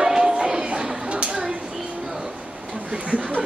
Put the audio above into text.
好恶心哦！